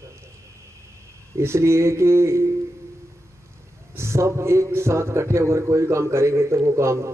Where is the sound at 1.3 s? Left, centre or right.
Right.